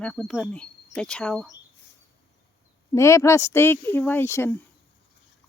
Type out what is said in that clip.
นะเพื่อนๆนี่กระเช้า เน่พลาสติกอีไวชั่น。